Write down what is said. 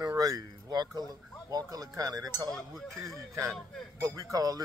And raised, Wakulla County. They call it Woodkill County, but we call